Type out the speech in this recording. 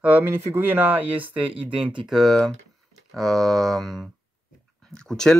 Minifigurina este identică cu cele.